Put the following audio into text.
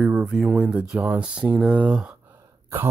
Reviewing the John Cena.